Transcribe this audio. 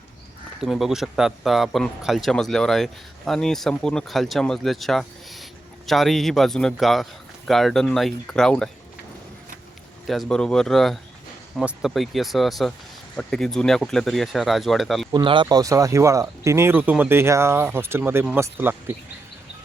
तुम्ही बघू शकता, आत्ता आपण खालच्या मजल्यावर आहे आणि संपूर्ण खालच्या मजल्याच्या चारही बाजूनं गार्डन नाही, ग्राउंड आहे. त्याचबरोबर मस्तपैकी असं असं वाटतं की जुन्या कुठल्या तरी अशा राजवाड्यात आलं. उन्हाळा, पावसाळा, हिवाळा तिन्ही ऋतूमध्ये ह्या हॉस्टेलमध्ये मस्त लागते.